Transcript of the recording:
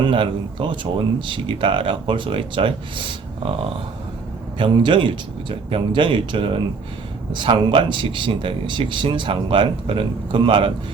만나는 것도 좋은 시기다라고 볼 수가 있죠. 병정일주, 그죠? 병정일주는 상관 식신이다. 식신상관, 그런 그 말은